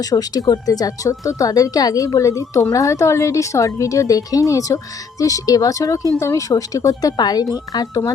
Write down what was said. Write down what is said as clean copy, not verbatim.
ষষ্ঠী করতে যাচ্ছ, তো তাদেরকে আগেই বলে দিই, তোমরা হয়তো already short video দেখেই নিয়েছো যে এবছরও কিন্তু আমি ষষ্ঠী করতে পারিনি। আর তোমার।